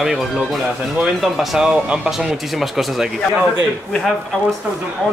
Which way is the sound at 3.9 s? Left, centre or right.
Centre.